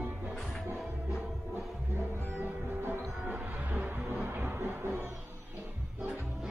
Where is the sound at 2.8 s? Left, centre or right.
Right.